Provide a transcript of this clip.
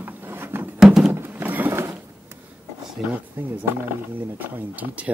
So you know, the thing is, I'm not even going to try and detail.